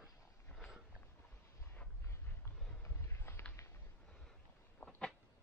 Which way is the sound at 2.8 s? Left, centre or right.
Left.